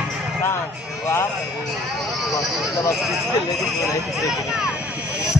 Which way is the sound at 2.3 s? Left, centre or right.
Left.